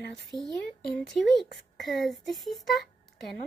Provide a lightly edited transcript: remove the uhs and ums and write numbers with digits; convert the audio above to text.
And I'll see you in 2 weeks, because this Easter, going on.